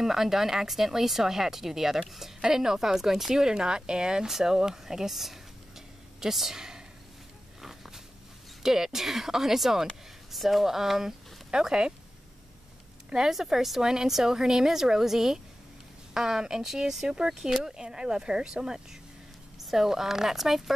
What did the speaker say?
Undone accidentally, so I had to do the other. I didn't know if I was going to do it or not, and so I guess just did it on its own. So, okay. That is the first one, and so her name is Rosie, and she is super cute, and I love her so much. So, that's my first.